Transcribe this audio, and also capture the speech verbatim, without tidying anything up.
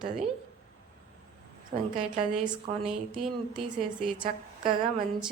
So ఇంకా ఇట్లా చేసుకొని దీన్ని తీసేసి చక్కగా మంచి.